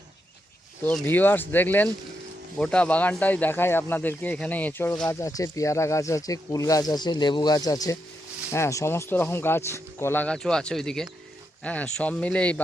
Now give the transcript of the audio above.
তো ভিউয়ার্স দেখলেন, গোটা বাগানটাই দেখাই আপনাদেরকে। এখানে এঁচড় গাছ আছে, পেয়ারা গাছ আছে, কুল গাছ আছে, লেবু গাছ আছে, হ্যাঁ সমস্ত রকম গাছ, কলা গাছও আছে ওইদিকে। হ্যাঁ, সব মিলে এই।